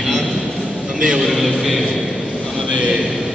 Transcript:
தந்தை அவர்களுக்கு நமது.